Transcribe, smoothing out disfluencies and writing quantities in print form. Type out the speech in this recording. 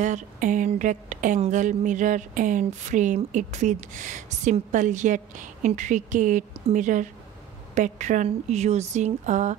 And rectangle mirror and frame it with simple yet intricate mirror pattern using a